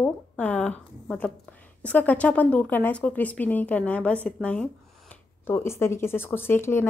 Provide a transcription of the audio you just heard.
मतलब इसका कच्चापन दूर करना है, इसको क्रिस्पी नहीं करना है, बस इतना ही। तो इस तरीके से इसको सेक लेना।